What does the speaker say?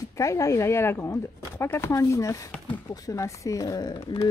Petite taille là, et là il y a la grande, 3,99 pour se masser le